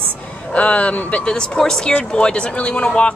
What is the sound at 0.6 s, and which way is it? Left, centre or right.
Speech, left.